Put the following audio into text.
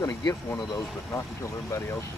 Going to get one of those, but not until everybody else.